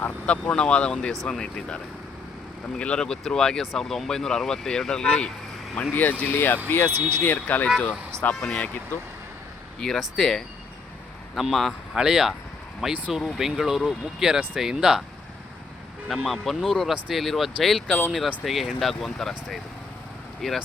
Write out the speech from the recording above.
ಅರ್ಥಪೂರ್ಣವಾದ ಒಂದು ಹೆಸರನ್ನು ಇಟ್ಟಿದ್ದಾರೆ. ನಮಗೆಲ್ಲರೂ ಗೊತ್ತಿರುವ ಹಾಗೆ 1962ರಲ್ಲಿ ಮಂಡ್ಯ ಜಿಲ್ಲೆಯ PS engineer college ಸ್ಥಾಪನೆಯಾಗಿತ್ತು. ಈ ರಸ್ತೆ ನಮ್ಮ ಹಳೆಯ ಮೈಸೂರು ಬೆಂಗಳೂರು ಮುಖ್ಯ ರಸ್ತೆಯಿಂದ ನಮ್ಮ ಬನ್ನೂರು ರಸ್ತೆಯಲ್ಲಿರುವ ಜೈಲ್ ಕಾಲೋನಿ ರಸ್ತೆಗೆ ಎಂಡಾಗುವಂಥ ರಸ್ತೆ ಇದು. ಈ ರಸ್ತೆ.